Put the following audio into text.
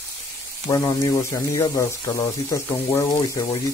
Bueno, amigos y amigas, las calabacitas con huevo y cebollita.